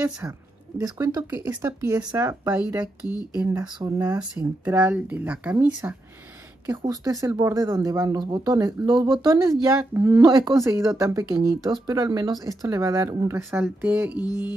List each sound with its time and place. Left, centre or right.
0.7 s speech: centre
3.4 s speech: centre
4.2 s speech: centre
14.1 s music: centre